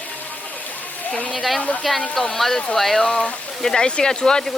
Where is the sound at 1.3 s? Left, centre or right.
Centre.